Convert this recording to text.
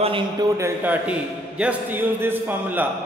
Into delta T. Just use this formula.